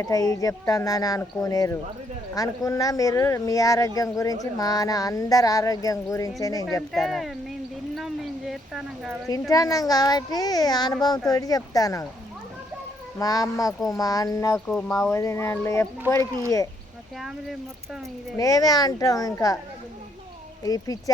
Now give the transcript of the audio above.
ఇది చెప్తుందని అనుకునేరు. అనుకున్నా మీరు మీ ఆరోగ్యం గురించి, మా అందరి ఆరోగ్యం గురించే నేను చెప్తాను. మేము తిన్నాం, మేము చేస్తాం కాబట్టి. తింటున్నాం కాబట్టి అనుభవంతో చెప్తాను. మా అమ్మకు, మా అన్నకు, మా వదినలు ఎప్పటికీ ఇయ్యే. మా ఫ్యామిలీ మొత్తం ఇదే. మేమే అంటాం ఇంకా ఈ పిచ్చి.